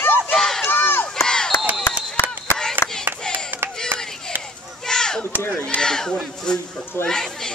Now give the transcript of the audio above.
On the carry, number 23 for Clayton.